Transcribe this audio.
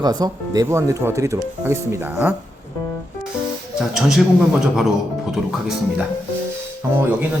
가서 내부 안내 도와드리도록 하겠습니다. 자, 전실 공간 먼저 바로 보도록 하겠습니다. 여기는